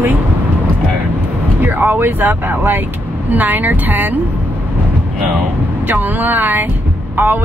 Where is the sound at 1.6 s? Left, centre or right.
Right.